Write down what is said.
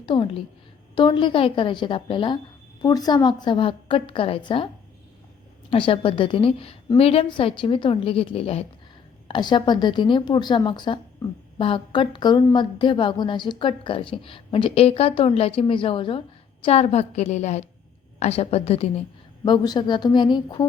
तोंडली. तोंडली काय करायची आहेत आपल्याला, पुढचा मागचा भाग कट करायचा. अशा पद्धतीने मीडियम साईजची मी तोंडली घेतलेली आहेत. अशा पद्धतीने पुढचा मागचा भाग कट करून मध्यभागून अशी कट करायची, म्हणजे एका तोंडल्याचे मी जवळजवळ 4 भाग केलेले आहेत. अशा पद्धतीने बघू शकता तुम्ही. आणि खूप.